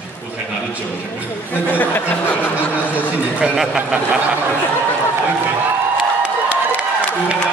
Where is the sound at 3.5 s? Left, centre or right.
Centre.